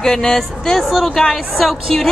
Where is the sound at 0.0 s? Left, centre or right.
Centre.